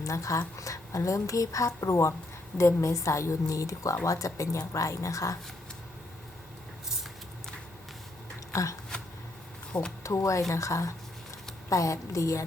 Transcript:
นะคะมาเริ่มที่ภาพรวมเดือนเมษายนนี้ดีกว่าว่าจะเป็นอย่างไรนะคะ อ่ะ6ถ้วยนะคะ8เหรียญ